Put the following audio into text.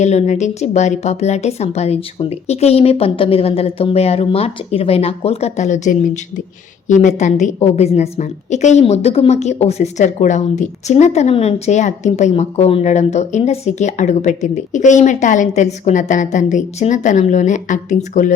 నటించి భారీ పాపులారిటీ సంపాదించుకుంది. ఇక ఈమె 1996 మార్చి 20న కోల్కతాలో జన్మించింది. ఈమె తండ్రి ఓ బిజినెస్ మ్యాన్. ఇక ఈ ముద్దుగుమ్మకి ఓ సిస్టర్ కూడా ఉంది. చిన్నతనం నుంచే యాక్టింగ్ పై మక్కువ ఉండడంతో ఇండస్ట్రీకి అడుగుపెట్టింది. ఇక ఈమె టాలెంట్ తెలుసుకున్న తన తండ్రి చిన్నతనంలోనే యాక్టింగ్ స్కూల్లో